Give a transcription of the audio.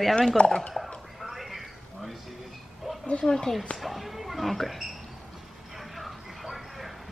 Ya lo encontró. This one can stay. Ok.